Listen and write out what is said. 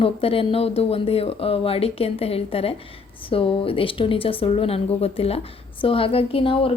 ಹೋಗ್ತಾರೆ ಅನ್ನೋದು ಒಂದು ವಾಡಿಕೆ ಅಂತ ಹೇಳ್ತಾರೆ. ಸೊ ಎಷ್ಟು ನಿಜ ಸುಳ್ಳು ನನಗೂ ಗೊತ್ತಿಲ್ಲ. ಸೊ ಹಾಗಾಗಿ ನಾವು.